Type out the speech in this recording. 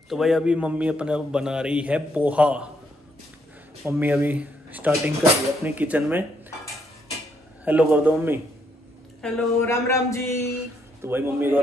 तो भाई अभी मम्मी अपने बना रही है पोहा। मम्मी अभी स्टार्टिंग कर रही है अपने किचन में। हेलो कर दो मम्मी। हेलो, राम राम जी। तो भाई मम्मी को।